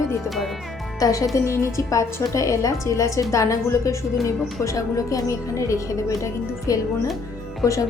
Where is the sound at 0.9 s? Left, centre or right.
Left.